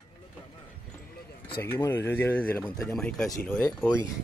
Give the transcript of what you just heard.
Seguimos los días desde la montaña mágica de Siloé. Hoy